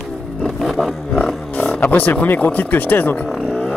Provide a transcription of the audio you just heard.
Après, c'est le premier gros kit que je teste, donc.